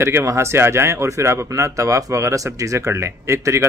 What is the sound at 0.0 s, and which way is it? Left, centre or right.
A man's voice, right.